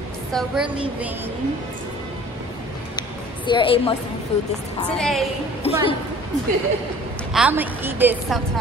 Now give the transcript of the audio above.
So we're leaving. Sierra ate most of the food this time. Today. I'ma eat this sometime.